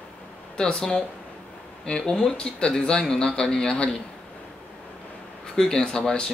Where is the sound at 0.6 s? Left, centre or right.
Centre.